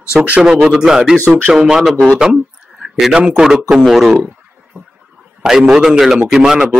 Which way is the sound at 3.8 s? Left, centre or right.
Centre.